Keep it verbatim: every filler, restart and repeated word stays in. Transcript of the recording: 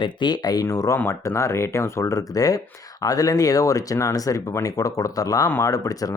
ஆயிரத்தி ஐநூறுரூவா மட்டும்தான் ரேட்டே சொல்லிருக்குது. அதுலேருந்து ஏதோ ஒரு சின்ன அனுசரிப்பு பண்ணி கூட கொடுத்துடலாம். மாடு பிடிச்சிருந்தா.